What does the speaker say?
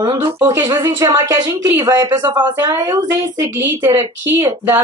Porque às vezes a gente vê maquiagem incrível, aí a pessoa fala assim, ah, eu usei esse glitter aqui da